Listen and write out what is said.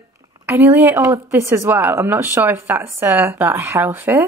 I nearly ate all of this as well. I'm not sure if that's that healthy.